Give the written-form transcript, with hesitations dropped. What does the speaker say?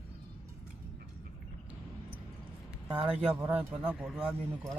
நாளைக்கு அப்புறம் இப்போ தான் கொடுவா மீன்.